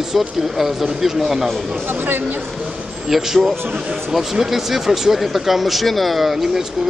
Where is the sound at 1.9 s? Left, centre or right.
Right.